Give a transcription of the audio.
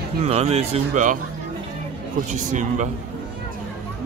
Na, nézzünk be a kocsiszínbe.